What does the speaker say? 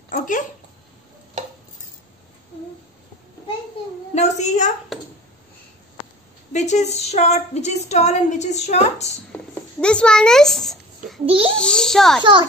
Okay. Now see here. Which is short, which is tall and which is short? This one is short.